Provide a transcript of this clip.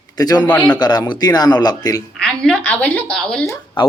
त्याच्यावरून भांडणं करा, मग तीन आणावं लागतील. आणलं, आवडलं का? आवडलं.